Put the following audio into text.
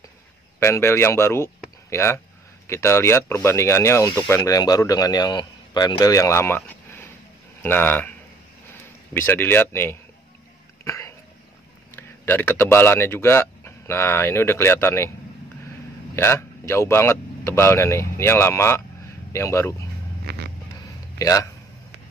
Penbel yang baru ya. Kita lihat perbandingannya untuk penbel yang baru dengan yang penbel yang lama. Nah, bisa dilihat nih dari ketebalannya juga. Nah, ini udah kelihatan nih ya, jauh banget tebalnya nih. Ini yang lama, ini yang baru ya.